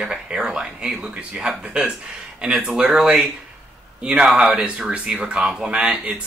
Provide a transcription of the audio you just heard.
You have a hairline. Hey, Lucas, you have this. And it's literally, you know how it is to receive a compliment. It's